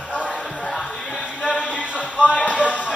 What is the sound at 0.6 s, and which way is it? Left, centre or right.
Music, centre.